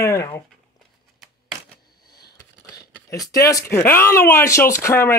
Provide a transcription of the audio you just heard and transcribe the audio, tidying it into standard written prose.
You know. His disc. I don't know why it shows Kermit.